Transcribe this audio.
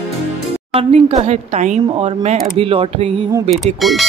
Morning का है time और मैं अभी लौट रही हूँ बेटे को।